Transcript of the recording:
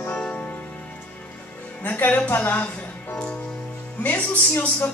Na kada palavra, mesmu si nhos ka.